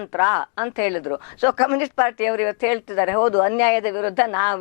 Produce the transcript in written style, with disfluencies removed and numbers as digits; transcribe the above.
ಅಂತ ಹೇಳಿದ್ರು. So communist ಪಾರ್ಟಿಯವರು ಇವತ್ತು ಹೇಳ್ತಿದ್ದಾರೆ, ಹೌದು, ಅನ್ಯಾಯದ ವಿರುದ್ಧ.